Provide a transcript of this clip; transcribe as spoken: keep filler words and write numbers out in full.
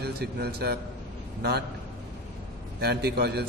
Signals are not anti-causal.